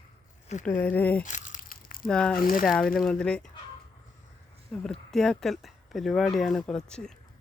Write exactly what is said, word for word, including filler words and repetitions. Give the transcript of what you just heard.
കൂട്ടുകാരെ, ഇതാ ഇന്ന് രാവിലെ മുതൽ വൃത്തിയാക്കൽ പരിപാടിയാണ് കുറച്ച്.